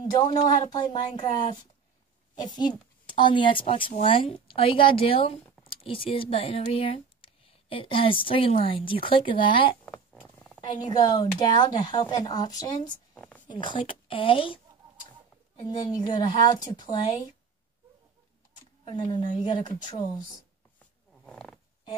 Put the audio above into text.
Don't know how to play Minecraft, if you on the Xbox One, all you gotta do, you see this button over here? It has three lines. You click that, and you go down to help and options, and click A, and then you go to how to play. Or no, you go to controls.